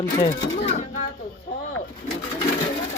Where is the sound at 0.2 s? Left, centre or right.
Left.